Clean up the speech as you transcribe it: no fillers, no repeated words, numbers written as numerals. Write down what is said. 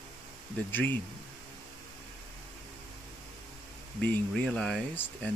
The dream being realized and